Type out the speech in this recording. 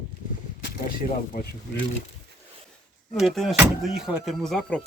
Перший раз бачу вживу. Ну, я те, що ми доїхали, тормоза.